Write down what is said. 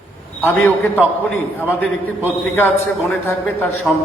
আমি ওকে তখনই, আমাদের একটি পত্রিকা আছে মনে থাকবে, তার।